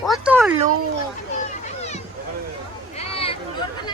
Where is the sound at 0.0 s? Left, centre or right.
Centre.